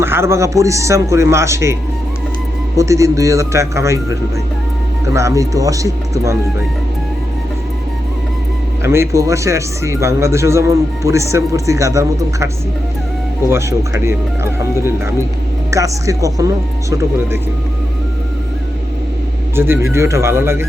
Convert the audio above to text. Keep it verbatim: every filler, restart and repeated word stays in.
হাড় ভাঙা পরিশ্রম করে মাসে প্রতিদিন দুই হাজার টাকা কামাই করেন ভাই। কারণ আমি তো অশিক্ষিত মানুষ ভাই। আমি এই প্রবাসে আসছি, বাংলাদেশেও যেমন পরিশ্রম করছি, গাদার মতন খাটছি, প্রবাসেও খাড়ি আমি আলহামদুলিল্লাহ। আমি কাজকে কখনো ছোট করে দেখিনি। যদি ভিডিওটা ভালো লাগে।